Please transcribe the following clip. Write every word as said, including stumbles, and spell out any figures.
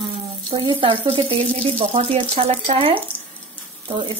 तो ये सरसों के तेल में भी बहुत ही अच्छा लगता है। तो इस